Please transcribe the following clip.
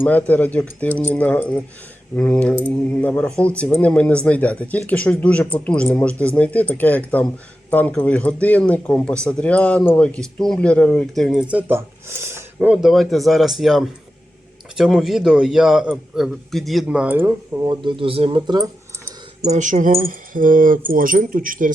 Предмети радіоактивні на барахолці ви ними не знайдете. Тільки щось дуже потужне можете знайти, таке як там танковий годинник, компас Адріанова, якісь тумблери радіоактивні, це так. Ну, от давайте зараз я в цьому відео я під'єднаю от, до дозиметра нашого кожен. Тут 4.